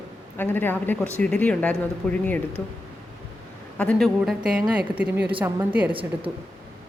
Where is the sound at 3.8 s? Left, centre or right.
Centre.